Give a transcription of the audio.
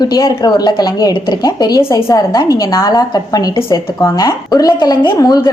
குட்டியாக இருக்கிற உருளைக்கிழங்கு எடுத்திருக்கேன். பெரிய சைஸாக இருந்தால் நீங்கள் நாலாக கட் பண்ணிட்டு சேர்த்துக்கோங்க. உருளைக்கிழங்கு மூழ்கிற